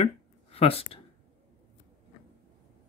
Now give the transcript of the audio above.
First.